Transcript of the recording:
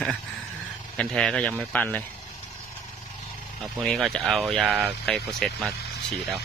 กันแท้ก็ยังไม่ปั้นเลย เอาพรุ่งนี้ก็จะเอายาไกลโฟเซตมาฉีดเอา